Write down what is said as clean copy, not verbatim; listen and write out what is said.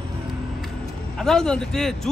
அதாவது வந்துட்டு.